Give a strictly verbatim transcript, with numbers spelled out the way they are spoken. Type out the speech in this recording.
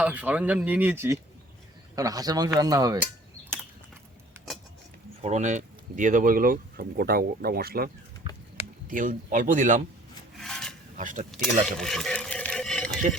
সরঞ্জাম নিয়ে নিয়েছি, কারণ হাঁসের মাংস রান্না হবে। ফোড়নে দিয়ে দেবো এগুলো সব গোটা গোটা মশলা। তেল অল্প দিলাম, হাঁসটা তেল আছে প্রচুর। হাঁসের।